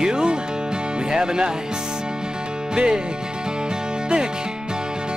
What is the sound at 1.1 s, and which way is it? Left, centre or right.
Music, right.